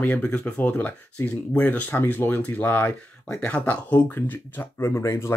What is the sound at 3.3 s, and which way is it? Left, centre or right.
Speech, left.